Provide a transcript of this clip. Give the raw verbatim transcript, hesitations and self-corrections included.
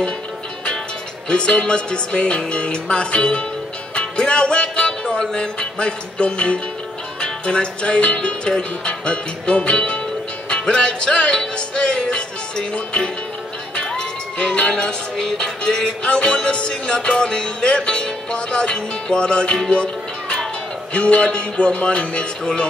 With so much dismay in my soul. When I wake up, darling, my feet don't move. When I try to tell you, my feet don't move. When I try to say it's the same old thing. Can I not say it today? I wanna sing now, darling. Let me bother you, bother you up. You are the woman that stole.